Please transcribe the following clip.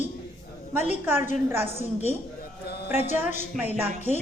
Mallikarjun ರಾಸಿಂಗೆ, ಪ್ರಜಾಶ್ ಮೈಲಾಖೆ.